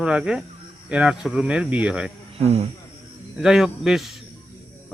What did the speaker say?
আগে এনার ছোট মেয়ের বিয়ে হয়। হুম। যাই হোক, বেশ।